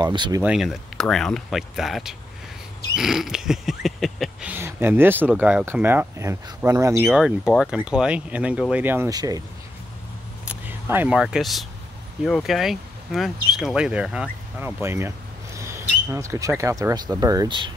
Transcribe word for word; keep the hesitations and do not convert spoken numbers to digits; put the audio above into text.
Will be laying in the ground like that. And this little guy will come out and run around the yard and bark and play and then go lay down in the shade. Hi, Marcus. You okay? Eh, just gonna lay there, huh? I don't blame you. Well, let's go check out the rest of the birds.